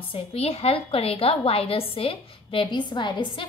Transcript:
से। तो ये हेल्प करेगा वायरस से, रेबीज वायरस से।